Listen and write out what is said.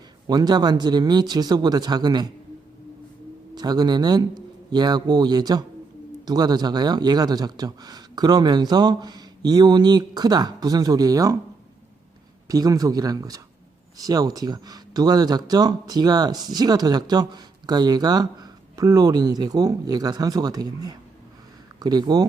원자 반지름이 질소보다 작은 애. 작은 애는 얘하고 얘죠? 누가 더 작아요? 얘가 더 작죠. 그러면서 이온이 크다. 무슨 소리예요? 비금속이라는 거죠. C하고 D가. 누가 더 작죠? C가 더 작죠? 그러니까 얘가 플루오린이 되고 얘가 산소가 되겠네요. 그리고